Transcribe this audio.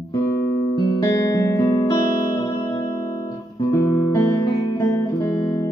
(no speech)